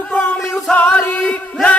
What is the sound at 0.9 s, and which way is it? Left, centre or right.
Chant, centre.